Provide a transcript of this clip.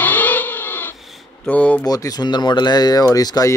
तो बहुत ही सुंदर मॉडल है ये। और इसका ये।